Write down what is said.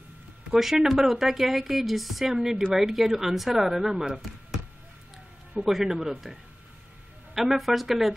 Quotient number होता क्या है कि जिससे हमने डिवाइड किया, जो आंसर आ रहा है ना हमारा, वो क्वोशेंट नंबर होता है। अब मैं फ़र्ज़ कर लेता।